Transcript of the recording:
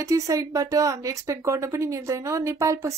त्यो साइडबाट हामीले एक्सपेक्ट गर्न पनि मिल्दैन। नेपाल।